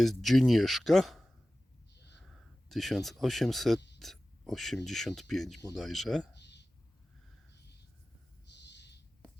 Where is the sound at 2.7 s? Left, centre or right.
Centre.